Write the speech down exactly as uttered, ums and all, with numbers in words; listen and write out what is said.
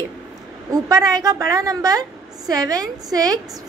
ऊपर आएगा बड़ा number seven six.